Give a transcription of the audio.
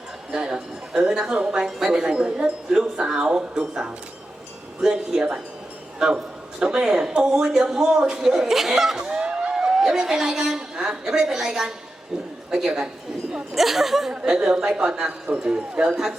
ได้เหรอ เออนะเขาลงไป ไม่เป็นไร ลูกสาว ลูกสาว เพื่อนเคลียร์ไป เอ้าแล้วแม่ โอ้ยเดี๋ยวพ่อเคลียร์เอง ยังไม่ได้เป็นอะไรกัน ฮะ ยังไม่ได้เป็นอะไรกันไม่เกี่ยวกัน เดี๋ยวเหลือไปก่อนนะ โชคดี เดี๋ยวทัก